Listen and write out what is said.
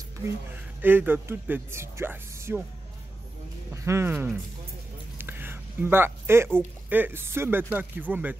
Esprit et dans toutes les situations. Bah, et ceux maintenant qui vont mettre.